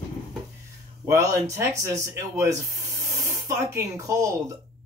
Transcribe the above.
Well, in Texas, it was fucking cold.